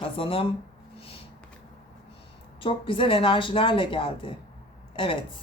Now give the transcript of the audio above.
Kazanım. Çok güzel enerjilerle geldi. Evet.